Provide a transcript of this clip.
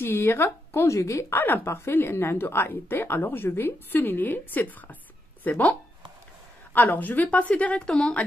Conjugué à l'imparfait لأن عنده AIT. Alors je vais souligner cette phrase. C'est bon? Alors je vais passer directement à